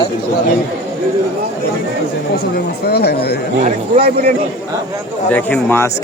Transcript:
দেখেন মাছ।